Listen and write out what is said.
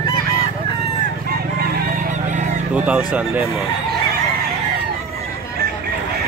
2,000 lemon.